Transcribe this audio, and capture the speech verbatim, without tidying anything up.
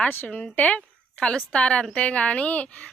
రాసి ఉంటే కలుస్తారు, అంతేగాని.